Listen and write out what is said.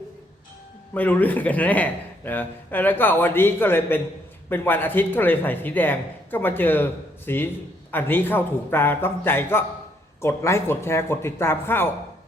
ไม่รู้เรื่องกันแน่นะแล้วก็วันนี้ก็เลยเป็นวันอาทิตย์ก็เลยใส่สีแดงก็มาเจอสีอันนี้เข้าถูกตาต้องใจก็ กดไลค์กดแชร์กดติดตามเข้า